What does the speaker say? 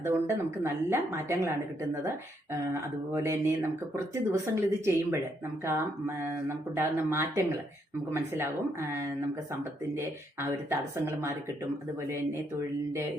അതുകൊണ്ട് നമുക്ക് നല്ല മാറ്റങ്ങളാണ് കിട്ടുന്നത്. അതുപോലെ തന്നെ നമുക്ക് കുറച്ച് ദിവസങ്ങൾ ഇത് ചെയ്യുമ്പോൾ നമുക്കുണ്ടാകുന്ന മാറ്റങ്ങൾ നമുക്ക് മനസ്സിലാകും. നമുക്ക് സമ്പത്തിന്റെ ആ ഒരു തടസ്സങ്ങൾ മാറിക്കിട്ടും. അതുപോലെ തന്നെ തൊഴിലിന്റെ